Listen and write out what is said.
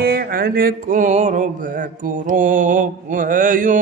على كروب كروب.